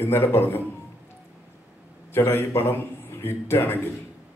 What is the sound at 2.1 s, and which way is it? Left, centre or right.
A man's voice, left.